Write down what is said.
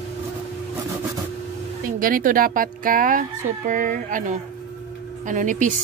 Ganito dapat ka super nipis.